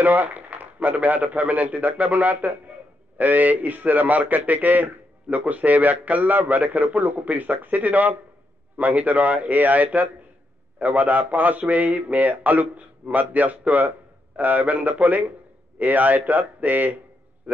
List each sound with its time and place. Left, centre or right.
0.0 s a man's voice: right